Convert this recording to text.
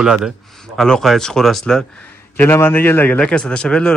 Bo'ladi. Aloqaga chiqaverasizlar. Kelaman deganlarga lakasa tashlab berilaveradi.